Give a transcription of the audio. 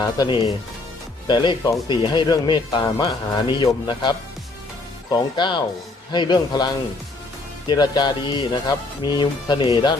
าเสน่ห์ แต่เลข 24 ให้เรื่องเมตตามหานิยมนะครับ 29 ให้เรื่องพลัง เจรจาดีนะครับ มีเสน่ห์ด้าน